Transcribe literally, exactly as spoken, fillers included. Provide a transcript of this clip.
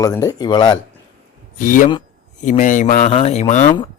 അതിന്റെ ഇവളാൽ. ഇയം, ഇമേ, ഇമാഹ, ഇമാം.